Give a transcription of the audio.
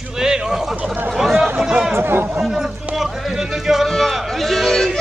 Curé.